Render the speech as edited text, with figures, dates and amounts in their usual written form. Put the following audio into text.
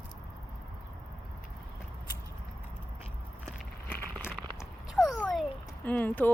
돌. 응, 돌.